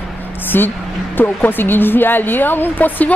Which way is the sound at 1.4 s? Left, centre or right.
Left.